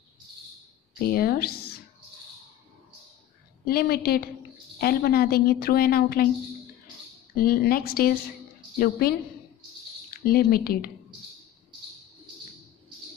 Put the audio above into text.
Pears Limited, L बना देंगे through an outline. Next is Lupin Limited.